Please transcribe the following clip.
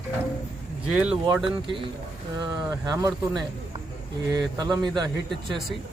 Jail వార్డెన్కి హ్యామర్తోనే ఈ తల మీద హిట్ ఇచ్చేసి.